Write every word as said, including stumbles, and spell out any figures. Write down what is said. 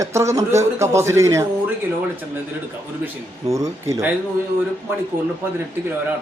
എത്ര നമുക്ക് കപ്പാസിറ്റി എങ്ങനെയാണ്? നൂറ് കിലോ വെളിച്ചെണ്ണ ഇതിലെടുക്കാം ഒരു മെഷീൻ. നൂറ് കിലോ. അതായത് നൂ- ഒരു മണിക്കൂറിൽ പതിനെട്ട് കിലോ വരെ.